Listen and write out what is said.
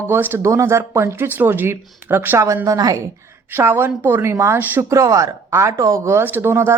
August 2025 रोजी रक्षाबंधन आहे. श्रावण पौर्णिमा शुक्रवार 8 ऑगस्ट 2000.